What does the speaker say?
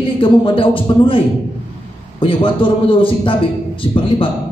Dili kamo madaog sa panulay. Unya wato ra mo do sig tabi, si panglibak.